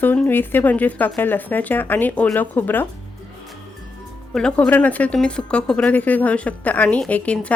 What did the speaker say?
20 ते 25 पाकळ्या लसणाच्या आणि ओलं खोबरं. ओलं खोबरं नसेल तुम्ही सुकं खोबरं देखील घालू शकता आणि 1 इंच.